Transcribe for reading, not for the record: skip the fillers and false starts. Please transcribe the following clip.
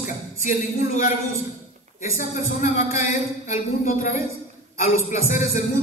Si en ningún lugar busca, esa persona va a caer al mundo otra vez, a los placeres del mundo.